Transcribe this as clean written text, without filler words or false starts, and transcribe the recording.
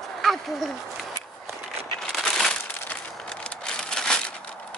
Apple.